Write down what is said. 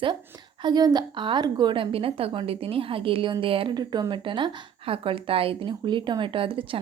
ಹಾಗೆ ಒಂದು 6 ಗೋಡಂಬಿನ ತಗೊಂಡಿದ್ದೀನಿ. ಹಾಗೆ ಇಲ್ಲಿ ಒಂದು 2 ಟೊಮೆಟೊನ ಹಾಕ್ಕೊಳ್ತಾ ಇದ್ದೀನಿ. ಹುಳಿ ಟೊಮೆಟೊ ಆದರೆ.